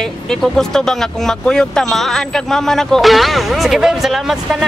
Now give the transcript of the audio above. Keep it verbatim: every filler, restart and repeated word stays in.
Di ko gusto ba nga kung magkuyog ta maan kag mama nako. Sige babe, salamat sa tanan.